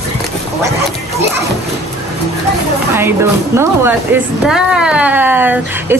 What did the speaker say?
What is this? I don't know what is that. It's